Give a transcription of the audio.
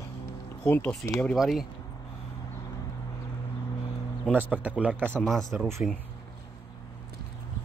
Juntos y everybody. Una espectacular casa más de roofing.